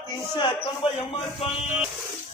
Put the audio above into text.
351 रुपये.